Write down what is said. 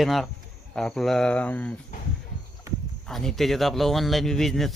येणार आपला आणि त्याच्यात आपला ऑनलाईन बिझनेस.